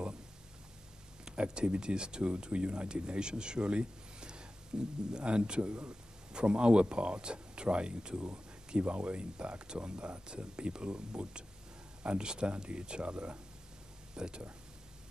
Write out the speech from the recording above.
Activities to United Nations, surely, and from our part, trying to give our impact on that people would understand each other better.